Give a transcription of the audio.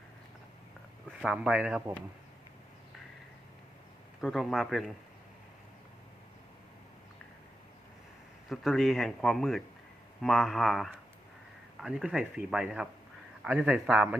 3ใบนะครับผม ตัวต่อมาเป็น สตรีแห่งความมืด มาฮา อันนี้ก็ใส่4ใบนะครับ อันนี้ใส่3